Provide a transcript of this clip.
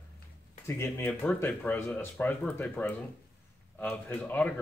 to get me a birthday present, a surprise birthday present of his autograph.